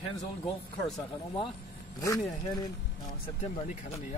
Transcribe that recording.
Thenzawl Golf Course ah kan awm a, vawiin ah hianin September ni khat a ni a.